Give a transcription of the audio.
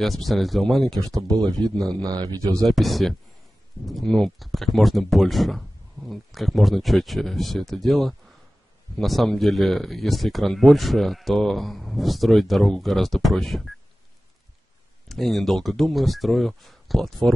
Я специально сделал маленьким, чтобы было видно на видеозаписи, ну, как можно больше, как можно четче все это дело. На самом деле, если экран больше, то строить дорогу гораздо проще. Я недолго думаю, строю платформу.